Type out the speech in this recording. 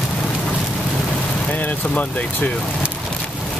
And it's a Monday too.